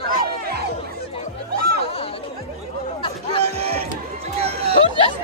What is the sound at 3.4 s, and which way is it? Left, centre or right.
Music, right.